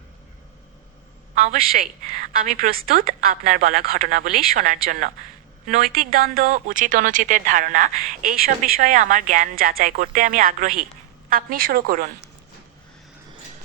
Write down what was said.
অবশ্যই, আমি প্রস্তুত আপনার বলা ঘটনাবলী শোনার জন্য। নৈতিক দ্বন্দ্ব, উচিত অনুচিতের ধারণা, এইসব বিষয়ে আমার জ্ঞান যাচাই করতে আমি আগ্রহী। আপনি শুরু করুন।